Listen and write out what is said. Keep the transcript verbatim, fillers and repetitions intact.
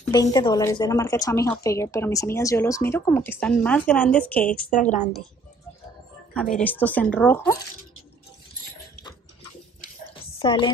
veinte dólares de la marca Tommy Hilfiger, pero mis amigas, yo los miro como que están más grandes que extra grande. A ver, estos en rojo. Salen.